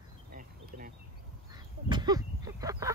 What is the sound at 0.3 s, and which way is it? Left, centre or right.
Insect, right.